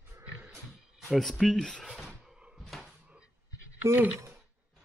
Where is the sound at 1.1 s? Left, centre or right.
Centre.